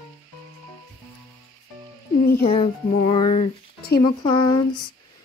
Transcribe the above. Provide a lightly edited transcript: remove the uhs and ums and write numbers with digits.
We have more tablecloths.